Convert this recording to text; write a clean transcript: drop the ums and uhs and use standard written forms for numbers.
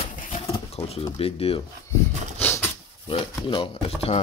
Coach was a big deal. But, you know, as time